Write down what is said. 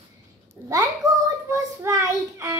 One goat was white.